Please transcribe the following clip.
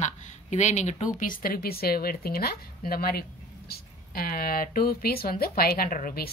இதே நீங்கள் 2 piece 3 piece எடுத்தீங்கன்னா இந்த மாதிரி 2 பீஸ் வந்து 500 ருபீஸ்.